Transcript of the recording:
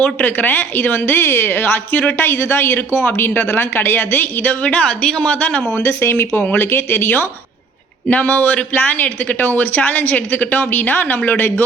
போட்டிருக்கிறேன். இது வந்து அக்யூரேட்டாக இதுதான் இருக்கும் அப்படின்றதெல்லாம் கிடையாது. இதை விட அதிகமாக தான் நம்ம வந்து சேமிப்போம். உங்களுக்கே தெரியும். நம்ம ஒரு பிளான் எடுத்துக்கிட்டோம், ஒரு சேலஞ்ச் எடுத்துக்கிட்டோம் அப்படின்னா நம்மளோட.